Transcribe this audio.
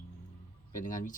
เป็นงานวิ